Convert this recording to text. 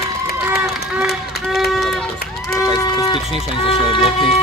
Taka jest bezpieczniejsza niż zeszłego, było 5.